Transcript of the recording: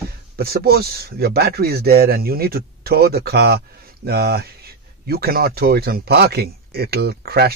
But suppose your battery is dead and you need to tow the car, you cannot tow it on parking. It'll crash.